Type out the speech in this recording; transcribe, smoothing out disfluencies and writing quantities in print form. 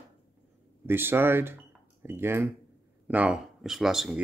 This side again. Now it's flashing the